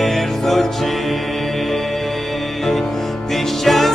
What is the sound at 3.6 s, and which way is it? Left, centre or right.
Music, centre.